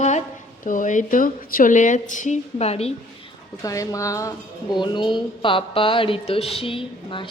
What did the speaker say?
তো এই তো চলে যাচ্ছি বাড়ি। ওখানে মা, বনু, পাপা, ঋতশ্রী, মা।